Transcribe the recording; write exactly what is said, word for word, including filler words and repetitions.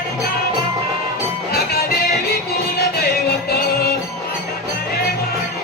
देवी कुल दैवत.